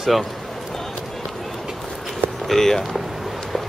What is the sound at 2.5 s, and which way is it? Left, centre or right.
Speech, centre.